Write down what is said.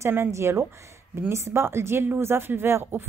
الثمن ديالو. بالنسبة لديال اللوزه في ال vert.